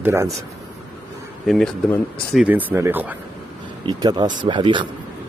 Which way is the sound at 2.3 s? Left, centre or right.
Centre.